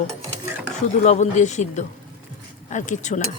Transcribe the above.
শুধু লবণ দিয়ে সিদ্ধ, আর কিচ্ছু না।